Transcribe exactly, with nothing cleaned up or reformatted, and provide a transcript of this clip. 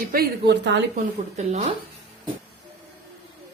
இப்போ இதுக்கு ஒரு தாளிப்பு ஒன்று கொடுத்துடலாம்.